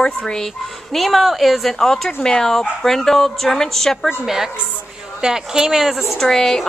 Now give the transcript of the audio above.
43. Nemo is an altered male brindle German Shepherd mix that came in as a stray.